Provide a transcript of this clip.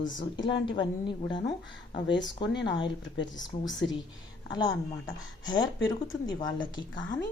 ఇలాంటివన్నీ కూడాను వేసుకొని నేను ఆయిల్ ప్రిపేర్ చేసుకుని ఉసిరి అలా అన్నమాట. హెయిర్ పెరుగుతుంది వాళ్ళకి, కానీ.